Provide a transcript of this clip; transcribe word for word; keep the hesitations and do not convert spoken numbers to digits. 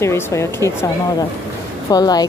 For your kids and all that for like.